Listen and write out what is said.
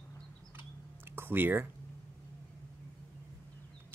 Clear.